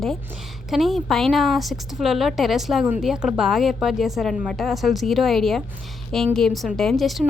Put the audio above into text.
కానీ పైన 6th ఫ్లోర్లో టెర్రస్ లాగా ఉంది, అక్కడ బాగా ఏర్పాటు చేశారనమాట. అసలు జీరో ఐడియా ఏం గేమ్స్ ఉంటాయని జస్ట్.